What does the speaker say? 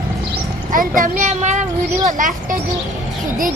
અને તમે અમારા વિડીયો લાસ્ટ સુધી.